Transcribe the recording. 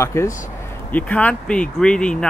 Fuckers. You can't be greedy.